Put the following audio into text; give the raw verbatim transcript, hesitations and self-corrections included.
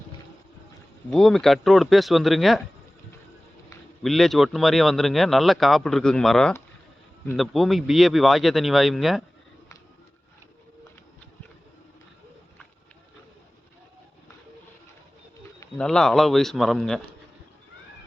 பூமி கட்ரோடு பேஸ் வந்துருங்க. வில்லேஜ் ஒட்டு மாதிரியே வந்துருங்க. நல்லா காப்புல இருக்குதுங்க மரம். இந்த பூமிக்கு பிஏபி வாய்க்கா தண்ணி வாயுங்க. நல்லா அளவு வயசு மரமுங்க.